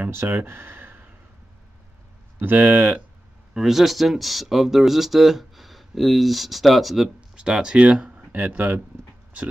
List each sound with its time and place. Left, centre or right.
0.3 s a sound: right
2.3 s speech: right
3.5 s speech: centre; by 8.8 s right